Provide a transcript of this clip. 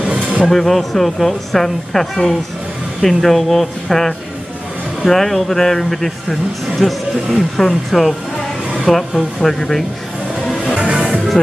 And we've also got Sandcastles Indoor Water Park right over there in the distance, just in front of Blackpool Pleasure Beach. So